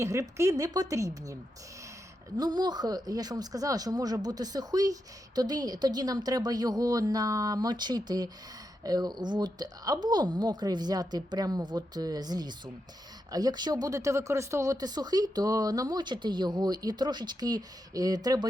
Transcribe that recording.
Грибки не потрібні. Ну, мох, я ж вам сказала, що може бути сухий, тоді нам треба його намочити, от, або мокрий взяти прямо от з лісу. А якщо будете використовувати сухий, то намочити його і трошечки треба.